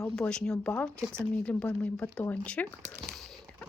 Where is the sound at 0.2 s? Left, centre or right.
Centre.